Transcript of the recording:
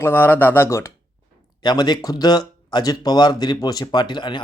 जाणारा दादा गट, यामध्ये खुद्द अजित पवार, दिलीप वळसे पाटील आणि.